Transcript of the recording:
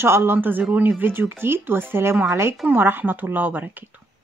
شاء الله انتظروني في فيديو جديد، والسلام عليكم ورحمة الله وبركاته.